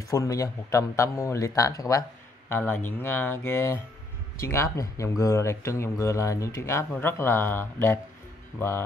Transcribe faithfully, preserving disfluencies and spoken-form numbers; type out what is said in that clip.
Full luôn nha, một trăm tám mươi tám cho các bác. À, là những uh, cái chiếc áp này, dòng G đặc trưng dòng G là những chiếc áp rất là đẹp và.